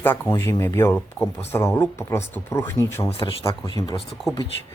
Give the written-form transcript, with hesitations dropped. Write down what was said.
Taką ziemię bio lub kompostową lub po prostu próchniczą. Wystarczy taką ziemię po prostu kupić.